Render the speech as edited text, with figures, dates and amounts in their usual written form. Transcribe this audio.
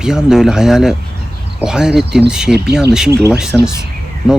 Bir anda öyle hayale, o hayal ettiğiniz şeye bir anda şimdi ulaşsanız ne